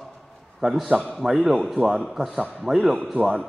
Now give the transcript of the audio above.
Kan sak mai loh chuan, ka sak mai loh chuan.